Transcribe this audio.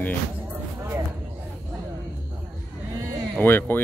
Ini. Awe ko.